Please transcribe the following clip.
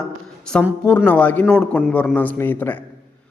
ಸಂಪೂರ್ಣವಾಗಿ ನೋಡ್ಕೊಂಡು ಬರೋಣ ಸ್ನೇಹಿತರೆ.